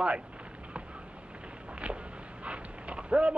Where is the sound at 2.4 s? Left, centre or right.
Right.